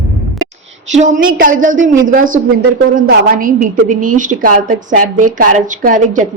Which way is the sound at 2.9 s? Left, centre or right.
Right.